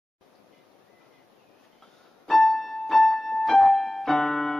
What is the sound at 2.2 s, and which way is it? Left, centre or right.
Keyboard, centre.